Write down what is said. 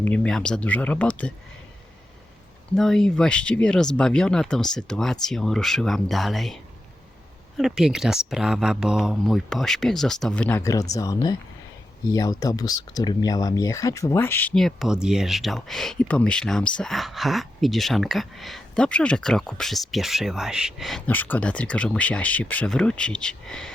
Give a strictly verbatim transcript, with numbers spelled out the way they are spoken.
Nie miałam za dużo roboty. No i właściwie rozbawiona tą sytuacją ruszyłam dalej. Ale piękna sprawa, bo mój pośpiech został wynagrodzony i autobus, którym miałam jechać, właśnie podjeżdżał. I pomyślałam sobie, aha, widzisz, Anka, dobrze, że kroku przyspieszyłaś. No szkoda tylko, że musiałaś się przewrócić.